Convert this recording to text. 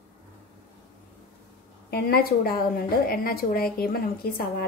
എണ്ണ ചൂടാകുന്നുണ്ട്. എണ്ണ ചൂടായി കഴിയുമ്പോൾ നമുക്ക് ഈ സവാള